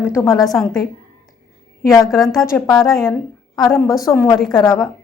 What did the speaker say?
मी तुम्हाला सांगते. या ग्रंथाचे पारायण आरंभ सोमवारी करावा.